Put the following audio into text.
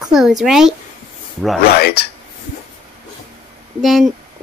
Clothes, right? Right. Then.